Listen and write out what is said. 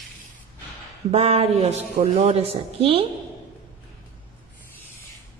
Varios colores aquí.